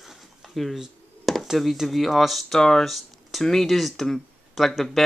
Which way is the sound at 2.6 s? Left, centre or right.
Centre.